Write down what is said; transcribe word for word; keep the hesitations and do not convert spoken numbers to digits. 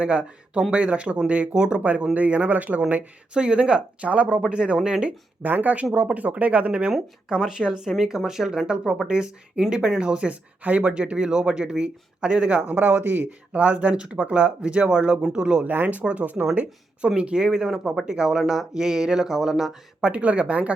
విధంగా తొంభై ఐదు లక్షలకు ఉంది, కోటి రూపాయలకు ఉంది, ఎనభై లక్షలకు ఉన్నాయి. సో ఈ విధంగా చాలా ప్రాపర్టీస్ అయితే ఉన్నాయండి. Bank auction properties ఒకటే కాదండి, మేము commercial, semi commercial, rental properties, independent houses, high బడ్జెట్వి, లో బడ్జెట్వి, అదేవిధంగా అమరావతి రాజధాని చుట్టుపక్కల, విజయవాడలో, గుంటూరులో ల్యాండ్స్ కూడా చూస్తున్నామండి. సో మీకు ఏ విధమైన ప్రాపర్టీ కావాలన్నా, ఏ ఏరియాలో కావాలన్నా, పర్టికులర్గా బ్యాంక్.